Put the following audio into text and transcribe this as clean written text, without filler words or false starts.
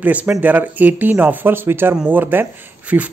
Placement, there are 18 offers which are more than 50.